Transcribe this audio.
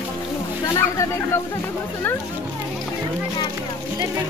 सोना उधर देख लो, उधर देख लो सोना।